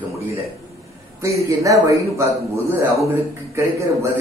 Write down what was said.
முடியல. இப்போ இதுக்கு என்ன வழின்னு பார்க்கும்போது அவங்களுக்கு கிடைக்கிற பதில்.